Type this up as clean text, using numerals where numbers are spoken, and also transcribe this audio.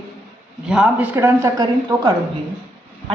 ह्या बिस्किटांचा करीन तो काढून घेईन.